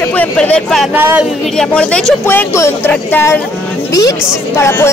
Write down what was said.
Se pueden perder para nada Vivir de Amor. De hecho, pueden contratar ViX para poder